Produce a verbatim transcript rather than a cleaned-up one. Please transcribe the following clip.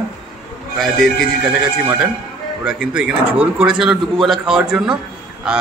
প্রায় দেড় কেজির কাছাকাছি মাটন। ওরা কিন্তু এখানে ঝোল করেছিল দুপুরবেলা খাওয়ার জন্য।